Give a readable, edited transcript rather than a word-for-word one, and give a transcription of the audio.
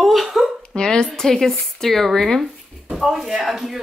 You want to take us through your room? Oh yeah, I'll give you.